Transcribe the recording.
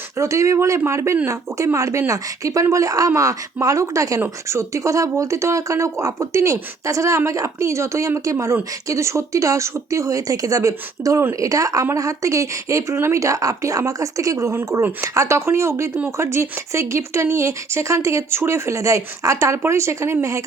রতিদেবী বলে, মারবেন না ওকে, মারবেন না। কৃপান বলে, মা, মারুক না কেন, সত্যি কথা বলতে তো আর কোনো আপত্তি নেই। তাছাড়া আমাকে আপনি যতই আমাকে মারুন, কিন্তু সত্যিটা সত্যি হয়ে থেকে যাবে। ধরুন এটা আমার হাত থেকেই এই প্রণামীটা আপনি আমার কাছ থেকে গ্রহণ করুন। আর তখনই অগ্নিত মুখার্জি সেই গিফটটা নিয়ে সেখান থেকে ছুঁড়ে ফেলে দেয়। আর তারপরেই সেখানে মেহেক।